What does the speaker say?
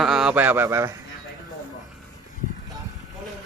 เอาไปเอาไปเอาไปไป